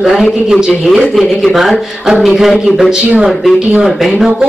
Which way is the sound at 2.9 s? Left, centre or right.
Right.